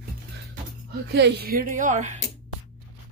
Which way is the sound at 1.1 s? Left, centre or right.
Right.